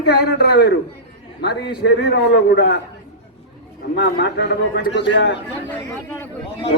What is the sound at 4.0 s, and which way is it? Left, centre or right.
A man's voice, left.